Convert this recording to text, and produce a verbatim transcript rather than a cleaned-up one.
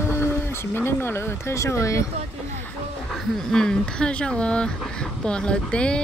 Chỉ mình đang nói là thôi rồi, ừ, thôi rồi bỏ lời tế.